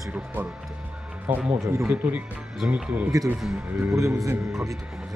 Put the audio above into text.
96%だって。あ、もうじゃあ受け取り済みってこと？受け取り済み。これでも全部鍵とかも。